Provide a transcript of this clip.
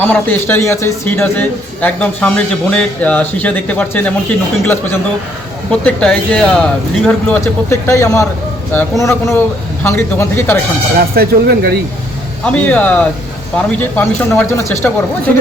আমার হাতে স্টারিং আছে, সিট আছে, একদম সামনের যে বোনেট শিশে দেখতে পাচ্ছেন, এমনকি লুকিং গ্লাস পর্যন্ত প্রত্যেকটা এই যে লিভারগুলো আছে প্রত্যেকটাই আমার কোনো না কোনো ভাঙড়ির দোকান থেকে কালেকশন করা। রাস্তায় চলবেন গাড়ি? আমি পারমিশন নেওয়ার জন্য চেষ্টা করবো। যদি।